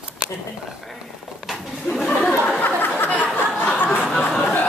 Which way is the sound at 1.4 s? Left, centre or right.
Centre.